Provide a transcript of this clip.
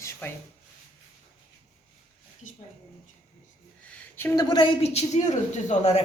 Dikiş payı. Dikiş payını çekiyorsun. Şimdi burayı bir çiziyoruz düz olarak.